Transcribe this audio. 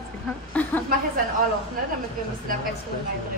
Ich mache jetzt ein Ohrloch, ne, damit wir ein bisschen Abwechslung reinbringen.